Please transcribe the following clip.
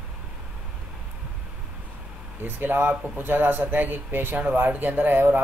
इसके अलावा आपको पूछा जा सकता है कि पेशेंट वार्ड के अंदर है और।